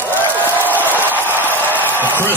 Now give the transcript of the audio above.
Chris.